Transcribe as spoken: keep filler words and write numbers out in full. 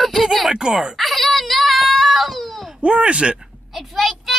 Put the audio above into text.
Poop on my car? I don't know. Where is it? It's right there.